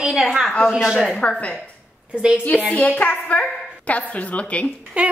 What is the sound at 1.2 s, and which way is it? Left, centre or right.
Speech, centre.